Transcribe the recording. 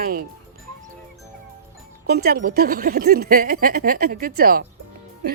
꼼짝 못할 것 같은데. 그쵸?